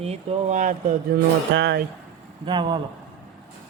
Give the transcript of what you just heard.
તો વાત જ ન થાય. ગાવ હાલો.